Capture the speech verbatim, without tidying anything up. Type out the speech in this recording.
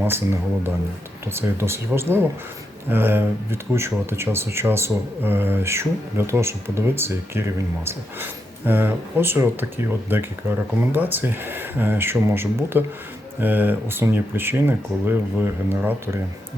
Масляне голодання. Тобто це є досить важливо відкручувати час від часу щуп для того, щоб подивитися, який рівень масла. Отже, от такі от декілька рекомендацій, що може бути. Основні причини, коли в генераторі.